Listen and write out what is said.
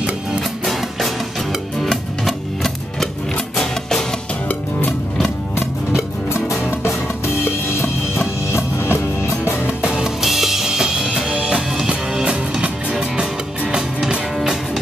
(no speech)